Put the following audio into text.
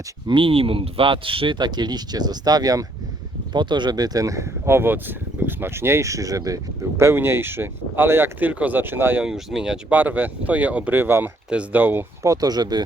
Minimum 2-3 takie liście zostawiam po to, żeby ten owoc był smaczniejszy, żeby był pełniejszy. Ale jak tylko zaczynają już zmieniać barwę, to je obrywam te z dołu po to, żeby